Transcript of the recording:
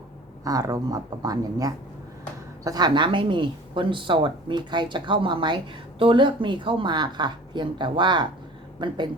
อารมณ์ประมาณอย่างเงี้ย สถานะไม่มีคนโสดมีใครจะเข้ามาไหม ตัวเลือกมีเข้ามาค่ะ เพียงแต่ว่ามันเป็น